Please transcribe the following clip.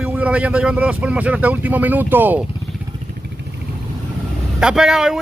Una leyenda llevando las formaciones de último minuto. Está pegado el.